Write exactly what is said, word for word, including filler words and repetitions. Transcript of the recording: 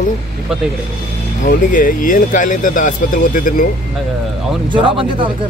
ಇಪ್ಪತ್ತೈದು ರೀ. ಅವನಿಗೆ ಏನು ಕಾಯಿಲೆ ಅಂತ ಆಸ್ಪತ್ರೆಗೆ ಹೋಗ್ತಿದ್ರಿ ನೀವು? ಅವ್ನಿಗೆ ಜ್ವರ ಬಂದಿತ್ತು.